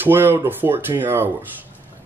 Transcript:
12 to 14 hours.